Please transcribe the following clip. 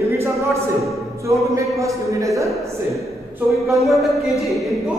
Units are not same. So we want to make first unit as a same. So we convert the kg into